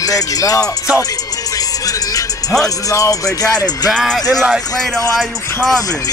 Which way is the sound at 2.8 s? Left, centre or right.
Left.